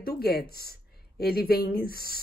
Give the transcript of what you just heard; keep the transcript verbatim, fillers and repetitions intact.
Do Guedes. Ele vem.